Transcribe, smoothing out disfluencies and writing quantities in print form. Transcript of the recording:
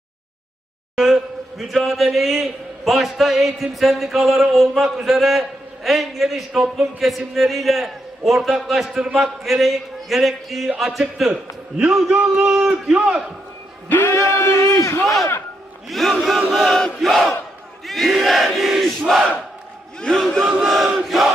Mücadeleyi başta eğitim sendikaları olmak üzere en geniş toplum kesimleriyle ortaklaştırmak gerektiği açıktır. Yılgınlık yok, direniş var. Yılgınlık yok, direniş var. Yılgınlık yok.